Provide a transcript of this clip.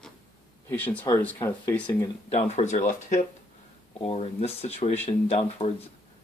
Patient's heart is kind of facing down towards their left hip, or in this situation, down towards